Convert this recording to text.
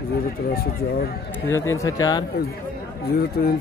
0304۔ 0304۔ 03۔